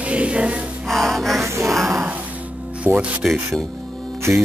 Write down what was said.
Jesus, have mercy on us. Fourth station, Jesus.